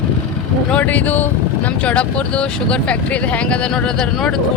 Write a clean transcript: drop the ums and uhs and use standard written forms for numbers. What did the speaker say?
ನೋಡ್ರಿ, ಇದು ನಮ್ಮ ಚೌಡಾಪುರ್ದು ಶುಗರ್ ಫ್ಯಾಕ್ಟ್ರಿ. ಇದು ಹೆಂಗದ ನೋಡ್ರಿ. ಅದ್ರ ನೋಡ್ರಿ.